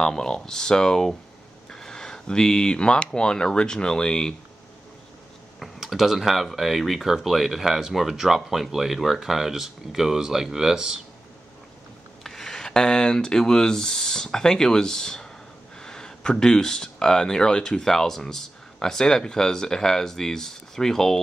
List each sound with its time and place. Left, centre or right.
0.0 s speech: centre
1.7 s a sound: centre
3.1 s speech: centre
5.6 s speech: centre
12.2 s speech: centre